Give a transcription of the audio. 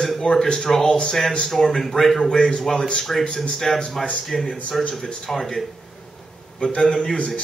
An orchestra all sandstorm and breaker waves while it scrapes and stabs my skin in search of its target. But then the music